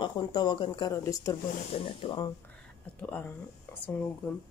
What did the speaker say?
Akong tawagan karon, disturbo nato na ato ang sungugon.